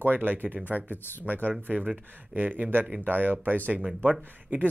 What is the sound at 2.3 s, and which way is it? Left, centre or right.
Speech, right.